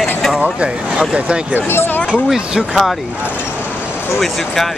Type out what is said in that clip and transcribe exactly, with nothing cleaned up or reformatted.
Oh, okay. Okay, thank you. Who is Zuccotti? Who is Zuccotti?